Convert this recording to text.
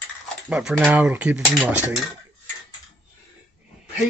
But for now, it'll keep it from rusting.